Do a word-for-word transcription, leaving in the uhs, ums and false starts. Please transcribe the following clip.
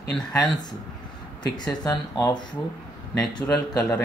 Enhance fixation of natural color.